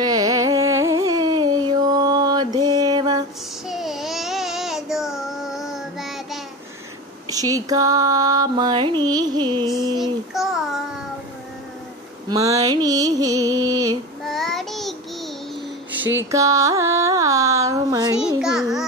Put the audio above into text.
Shreyo Deva Shikamanihi Manihi Shikamanihi.